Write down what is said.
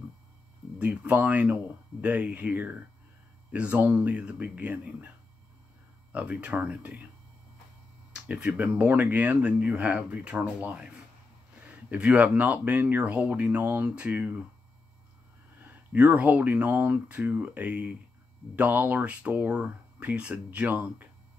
The final day here is only the beginning of eternity. If you've been born again, then you have eternal life. If you have not been, you're holding on to a dollar store piece of junk.